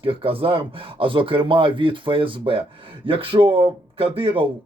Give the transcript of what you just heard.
Казарм, а зокрема від ФСБ. Якщо Кадиров